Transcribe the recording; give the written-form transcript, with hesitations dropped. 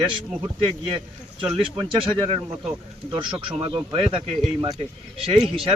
শেষ মুহূর্তে গিয়ে 40-50 হাজারের মতো দর্শক সমাগম হয়ে থাকে এই মাঠে। সেই হিসাবে।